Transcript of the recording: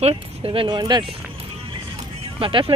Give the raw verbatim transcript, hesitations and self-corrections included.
Seven wonders butterfly.